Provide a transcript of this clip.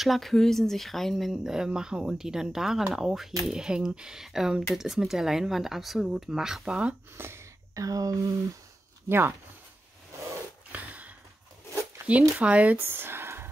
Schlaghülsen sich rein machen und die dann daran aufhängen. Das ist mit der Leinwand absolut machbar. Ja. Jedenfalls.